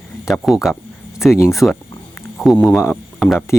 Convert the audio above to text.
จับคู่กับซื่อหญิงสวด คู่มืออันดับที่